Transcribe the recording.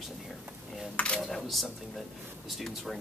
In here. And that was something that the students were